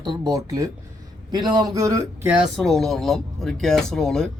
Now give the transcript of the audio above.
ബോട്ടിൽ. പിന്നെ നമുക്കൊരു കാസറോൾ ഒരെണ്ണം, ഒരു കാസറോള്.